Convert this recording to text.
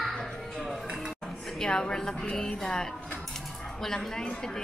But yeah, we're lucky that walang line today.